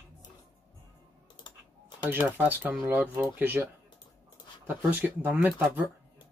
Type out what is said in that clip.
Faudrait que je fasse comme l'autre jour que je. T'as peu que dans le métaverse.